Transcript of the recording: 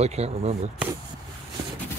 I can't remember.